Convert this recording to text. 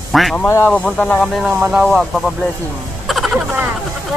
Mamaya pupunta na kami ng Manaoag, Papa Blessing. Ma.